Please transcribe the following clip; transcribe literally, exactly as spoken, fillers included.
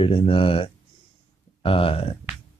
And uh, uh,